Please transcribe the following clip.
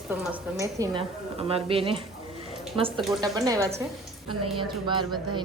તો મસ્ત મેથીના અમારા બેને મસ્ત ગોટા બનાવ્યા છે. અને અહીંયા જો બહાર બધા.